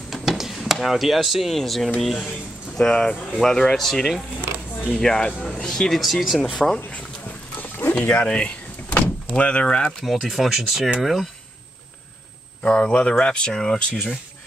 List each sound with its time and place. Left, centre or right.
0.1 s a sound: centre
2.0 s speech: centre
2.9 s speech: centre
6.5 s speech: centre
7.5 s a sound: left
7.9 s speech: left
10.0 s speech: centre
12.6 s speech: left